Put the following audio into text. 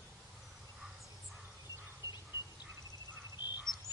(no speech)